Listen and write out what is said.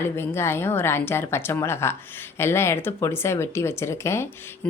வெங்காயம், ஒரு 5-6 பச்சை மிளகா எல்லாம் எடுத்து பொடிசாக வெட்டி வச்சுருக்கேன்.